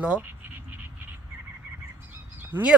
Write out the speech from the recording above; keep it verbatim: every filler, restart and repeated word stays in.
Nie.